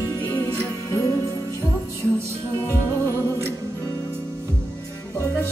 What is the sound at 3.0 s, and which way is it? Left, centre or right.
Music, right.